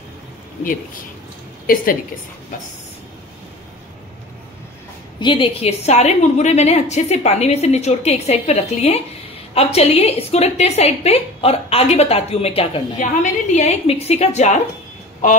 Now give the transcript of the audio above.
ये देखिए इस तरीके से बस। ये देखिए सारे मुरमुरे मैंने अच्छे से पानी में से निचोड़ के एक साइड पे रख लिए हैं। अब चलिए इसको रखते हैं साइड पे और आगे बताती हूँ मैं क्या करना है। यहाँ मैंने लिया है एक मिक्सी का जार।